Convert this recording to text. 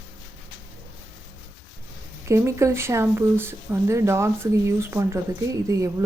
Chemical shampoos வந்து டாக்ஸுக்கு use பண்ணுறதுக்கு இது எவ்வளோ.